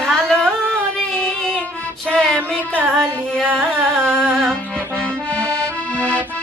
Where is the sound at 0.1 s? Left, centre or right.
Centre.